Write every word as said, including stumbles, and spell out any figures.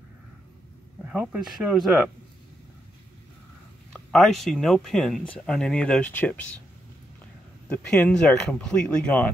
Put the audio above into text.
I hope it shows up. I see no pins on any of those chips. The pins are completely gone.